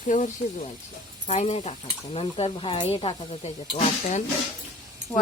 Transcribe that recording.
वाफेवर शिजवायची, पाणी नाही टाकायचं. नंतर हे टाकायचं त्याच्यात वाटण.